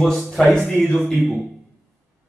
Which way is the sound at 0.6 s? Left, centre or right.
Left.